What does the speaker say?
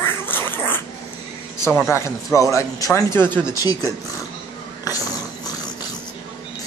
Somewhere back in the throat. I'm trying to do it through the cheek.